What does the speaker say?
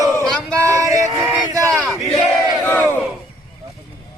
कामगार एकजुटीचा.